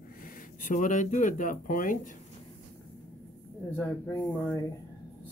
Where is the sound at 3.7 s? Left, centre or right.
Centre.